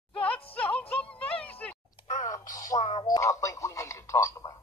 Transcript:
That sounds amazing! I'm sorry. I think we need to talk about it.